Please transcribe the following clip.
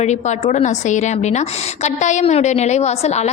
வழிபாட்டோடு நான் செய்கிறேன் அப்படின்னா கட்டாயம் என்னுடைய நிலைவாசல்.